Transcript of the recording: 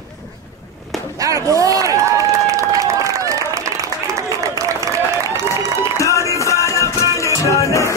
Attaboy!